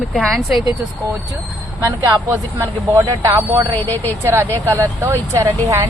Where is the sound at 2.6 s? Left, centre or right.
Right.